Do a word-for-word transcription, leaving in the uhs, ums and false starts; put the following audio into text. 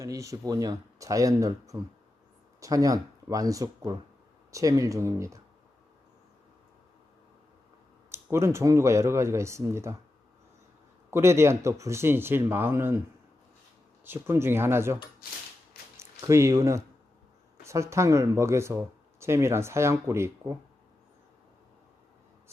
이천이십오 년 자연널품 천연 완숙꿀 채밀 중입니다. 꿀은 종류가 여러 가지가 있습니다. 꿀에 대한 또 불신이 제일 많은 식품 중에 하나죠. 그 이유는 설탕을 먹여서 채밀한 사양꿀이 있고,